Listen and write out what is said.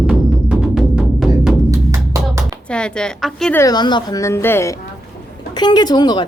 제가 이제 악기들을 만나봤는데 큰 게 좋은 것 같아요.